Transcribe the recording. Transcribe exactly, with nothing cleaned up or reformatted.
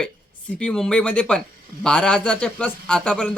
C P मुंबईमध्ये पण बारा हजारच्या प्लस आतापर्यंत.